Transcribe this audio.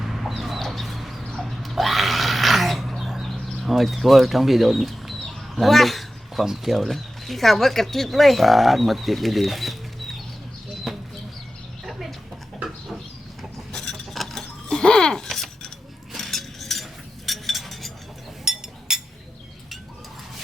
โอ้ยก็ทั้งพี่โดน หลานได้ความเกี่ยวแล้ว ที่ข่าวว่ากระติบเลย ปาดหมดติบอีหลี